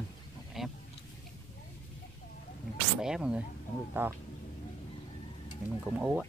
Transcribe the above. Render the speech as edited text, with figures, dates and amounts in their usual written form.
Một em bé mọi người, không được to nhưng mình cũng ú á.